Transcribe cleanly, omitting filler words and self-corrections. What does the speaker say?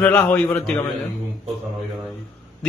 Relajo ahí prácticamente. No había ningún pozo, no había allí.